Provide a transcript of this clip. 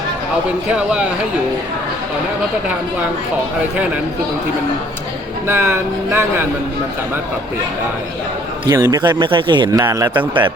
เอาเป็นแค่ว่าให้อยู่ต่อหน้าพระประธานวางของอะไรแค่นั้น คือบางทีมัน หน้างานมันสามารถปรับเปลี่ยนได้ ที่อย่างนี้ไม่ค่อยเคยเห็นนานแล้วตั้งแต่